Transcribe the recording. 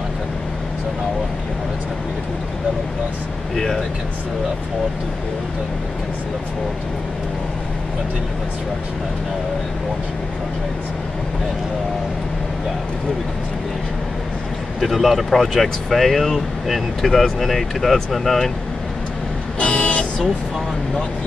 Market. So now, it's going to be the good developers. Yeah. They can still afford to build and they can still afford to continue construction and launch new projects. And yeah, it will be consolidation. Did a lot of projects fail in 2008, 2009? So far, not.